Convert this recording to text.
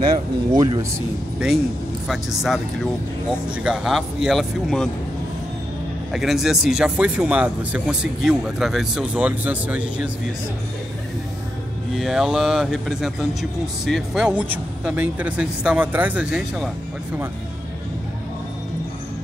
Né, um olho assim, bem enfatizado, aquele óculos de garrafa, e ela filmando. Aí querendo dizer assim, já foi filmado, você conseguiu, através dos seus olhos, os anciões de dias vis. E ela representando tipo um ser. Foi a última, também interessante, estava atrás da gente, olha lá, pode filmar.